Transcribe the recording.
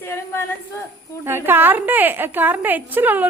കാറിന്റെ എച്ചിലുള്ള.